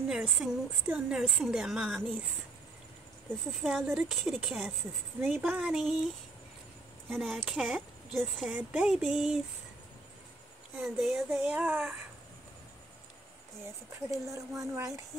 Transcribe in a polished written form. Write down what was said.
Still nursing their mommies. This is our little kitty cats. This is me, Bonnie. And our cat just had babies. And there they are. There's a pretty little one right here.